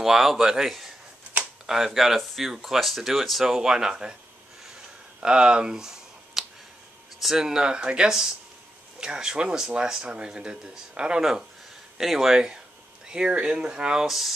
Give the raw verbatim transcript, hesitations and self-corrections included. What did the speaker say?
A while, but hey, I've got a few requests to do it, so why not, eh? Um, it's in, uh, I guess, gosh, when was the last time I even did this? I don't know. Anyway, here in the house.